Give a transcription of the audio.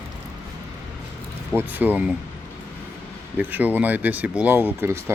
По цьому. Якщо вона і десь і була у використанні.